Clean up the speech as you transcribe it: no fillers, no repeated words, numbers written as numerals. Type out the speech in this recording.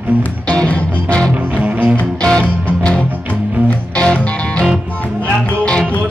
I know what.